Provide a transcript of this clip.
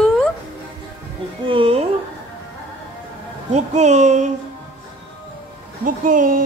मुकू मुकू मुकू।